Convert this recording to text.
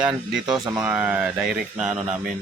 Yan, dito sa mga direct na ano namin.